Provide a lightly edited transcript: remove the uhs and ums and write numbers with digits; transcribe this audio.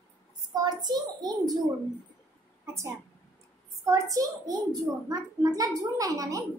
Scorching in June. अच्छा, scorching in June मतलब जून महीना में।